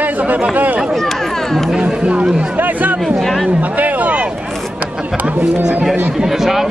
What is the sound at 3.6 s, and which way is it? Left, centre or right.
Speech, right.